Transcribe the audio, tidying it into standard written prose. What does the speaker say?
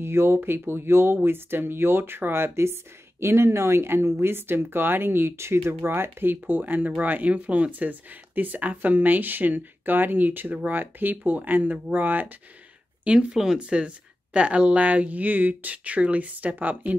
Your people, your wisdom, your tribe, this inner knowing and wisdom guiding you to the right people and the right influences, this affirmation guiding you to the right people and the right influences that allow you to truly step up.